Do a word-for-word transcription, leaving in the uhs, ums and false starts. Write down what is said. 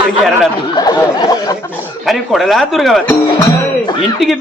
ఎరడద్దు. కానీ కొడలా దుర్గవతి ఇంటికి.